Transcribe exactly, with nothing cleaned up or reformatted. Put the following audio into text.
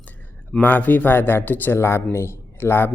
মাফি ফায়দা অর্থ হচ্ছে লাভ নেই, লাভ।